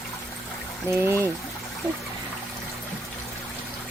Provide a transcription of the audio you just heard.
네.